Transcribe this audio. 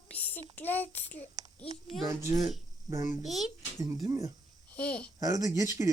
Bisiklet iniyor. Bence ben İn. indim ya. He. Herhalde geç geliyor.